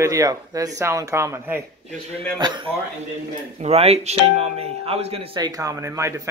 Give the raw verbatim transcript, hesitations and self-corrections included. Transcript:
Video. That's Sal and Carmen. Hey. Just remember R and then men. Right? Shame on me. I was going to say Carmen in my defense.